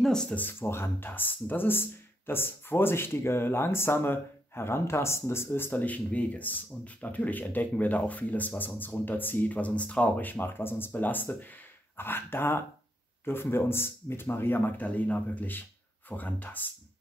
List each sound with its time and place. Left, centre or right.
0.0 s a sound: centre
0.5 s speech: left
5.7 s speech: left
10.2 s speech: left
14.8 s speech: left